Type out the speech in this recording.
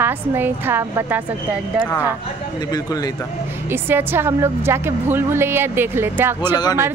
खास नहीं था, आप बता सकते हैं? डर था? नहीं, बिल्कुल नहीं था। इससे अच्छा हम लोग जाके भूल भुलैया देख लेते हैं। अक्षय कुमार।